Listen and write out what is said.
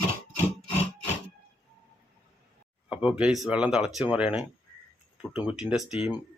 അപ്പോൾ ഗെയ്സ്, വെള്ളം തിളച്ച് മറിയാണ്. പുട്ടുംകുറ്റിന്റെ സ്റ്റീം.